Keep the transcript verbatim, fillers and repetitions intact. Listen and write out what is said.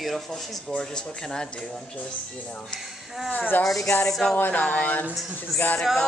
Beautiful. She's gorgeous. What can I do? I'm just, you know, she's already got it so going kind. On. She's got it So